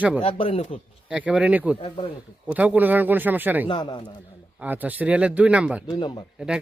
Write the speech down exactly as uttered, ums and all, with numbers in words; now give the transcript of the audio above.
সবল। একবারে নিখুঁত। একেবারে নিখুঁত। একবারে নিখুঁত। কোথাও কোনো ধরনের কোনো সমস্যা নেই? না না না না না। আচ্ছা, সিরিয়ালের দুই নাম্বার। দুই নম্বর। এটা।